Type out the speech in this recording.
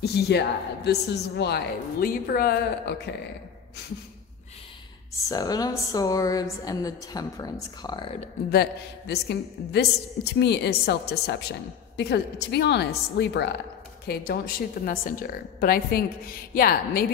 Yeah, this is why. Libra, okay. Seven of Swords and the Temperance card. This to me is self-deception. Because to be honest, Libra, okay, don't shoot the messenger. But I think, yeah, maybe.